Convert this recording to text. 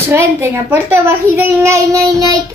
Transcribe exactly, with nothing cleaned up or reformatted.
Frente en la puerta bajita.